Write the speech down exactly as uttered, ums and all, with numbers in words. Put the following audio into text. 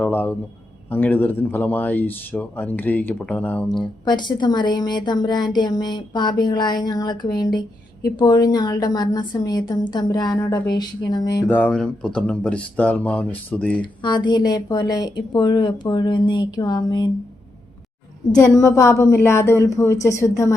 അവളാകുന്നു. അങ്ങയുടെ ഉദരത്തിൻ ഫലമായി ഈശോ അനുഗ്രഹിക്കപ്പെട്ടവനാകുന്നു. പരിശുദ്ധ മറിയമേ, തമ്പുരാന്റെ അമ്മേ, പാപികളായ ഞങ്ങൾക്ക് വേണ്ടി ഇപ്പോഴും ഞങ്ങളുടെ മരണസമയത്തും തമ്പുരാനോട് അപേക്ഷിക്കണമേ. പിതാവിനും പുത്രനും പരിശുദ്ധാത്മാവിനും സ്തുതി. ആദിയിലെ പോലെ ഇപ്പോഴും എപ്പോഴും എന്നേക്കും ആമേൻ. ജന്മപാപമില്ലാതെ ഉത്ഭവിച്ച ശുദ്ധ.